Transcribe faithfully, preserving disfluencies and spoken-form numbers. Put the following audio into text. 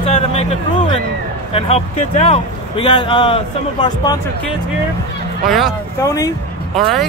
Decided to make a crew and, and help kids out. We got uh, some of our sponsored kids here. Oh yeah? Uh, Tony. All right.